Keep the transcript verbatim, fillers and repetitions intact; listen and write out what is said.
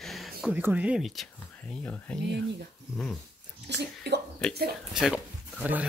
これこれ、みちゃん。おはよう、おはよう。うん。よし、行こう。はい。最後。あれあれ。